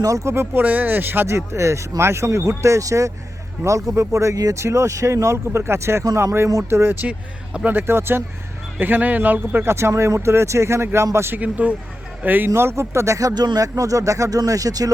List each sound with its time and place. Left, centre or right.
0.0 s speech: right
0.6 s speech: right
1.3 s speech: right
4.5 s speech: right
7.0 s speech: right
9.6 s speech: right
11.3 s speech: right
12.5 s speech: right
13.1 s speech: right